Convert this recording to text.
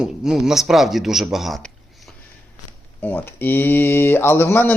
Ну, насправді дуже багато. От. Але в мене.